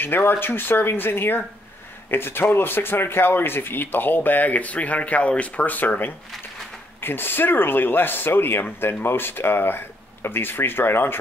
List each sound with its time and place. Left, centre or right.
0.0 s speech: left